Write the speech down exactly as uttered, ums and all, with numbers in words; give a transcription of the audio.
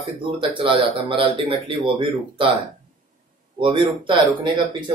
दूर तक चला जाता है, मगर अल्टीमेटली वो भी रुकता है, वो भी रुकता है। रुकने का पीछे।